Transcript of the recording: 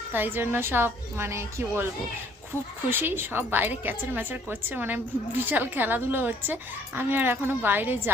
তাই জন্য সব মানে কি বলবো, খুব খুশি, সব বাইরে ক্যাচার ম্যাচার করছে, মানে বিশাল খেলাধুলো হচ্ছে। আমি আর এখনও বাইরে।